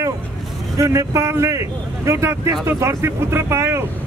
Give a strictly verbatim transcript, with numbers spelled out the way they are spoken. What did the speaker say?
यो नेपालले एउटा त्यस्तो धरतीपुत्र पायो।